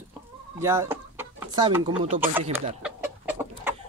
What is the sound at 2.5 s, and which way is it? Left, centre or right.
Chicken, centre.